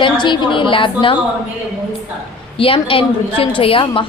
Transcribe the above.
Sanjeevini ಲ್ಯಾಬ್ನ MN Mrityunjaya.